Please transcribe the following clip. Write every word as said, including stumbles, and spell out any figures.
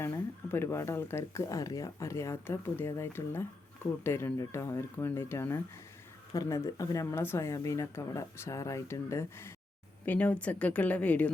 ആണ്. അപ്പോൾ ഒരുപാട് ആൾക്കാർക്ക് അറിയാം, അറിയാത്ത പുതിയതായിട്ടുള്ള കൂട്ടുകാരുണ്ട് കേട്ടോ, അവർക്ക് വേണ്ടിയിട്ടാണ് പറഞ്ഞത്. അപ്പോൾ നമ്മളെ സോയാബീനൊക്കെ അവിടെ ഉഷാറായിട്ടുണ്ട്. പിന്നെ ഉച്ചക്കൊക്കെയുള്ള വീഡിയോ.